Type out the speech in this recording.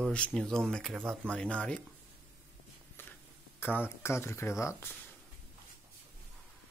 Është një dhomë me krevat marinari. Ka 4 krevat.